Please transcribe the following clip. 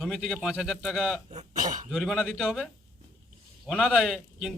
সমিতিকে 5,000 টাকা জরিমানা দিতে হবে। অনাদায়ে কিন্তু।